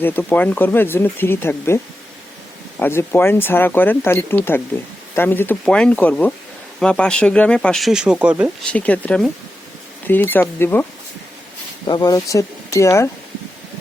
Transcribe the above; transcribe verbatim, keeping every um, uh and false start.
যেহেতু পয়েন্ট করবে, এর জন্য থ্রি থাকবে। আর যে পয়েন্ট ছাড়া করেন তাহলে টু থাকবে। তা আমি যেহেতু পয়েন্ট করব, আমার পাঁচশো গ্রামে পাঁচশোই শো করবে, সেক্ষেত্রে আমি থ্রি চাপ দিব। তারপর হচ্ছে টিয়ার।